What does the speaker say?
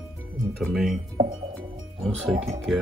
Um também, não sei o que que é.